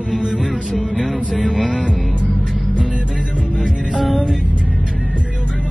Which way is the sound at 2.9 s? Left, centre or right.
Right.